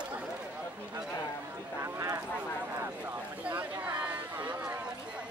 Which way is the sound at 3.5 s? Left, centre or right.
Right.